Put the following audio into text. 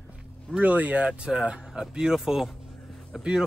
Really at a beautiful